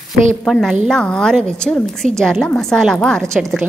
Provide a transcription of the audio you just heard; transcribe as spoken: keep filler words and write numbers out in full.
இதை இப்போ நல்லா ஆற வச்சு ஒரு மிக்சி ஜாரில் மசாலாவாக அரைச்சி எடுத்துக்கலாம்.